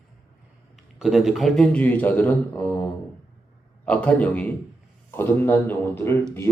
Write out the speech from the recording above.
근데 이제 칼빈주의자들은 악한 영이 거듭난 영혼들을